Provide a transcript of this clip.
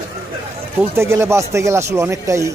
তুলতে গেলে বাঁচতে গেলে আসলে অনেকটাই।